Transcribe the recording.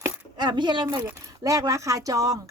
ไม่ใช่แลกแลกราคาจอง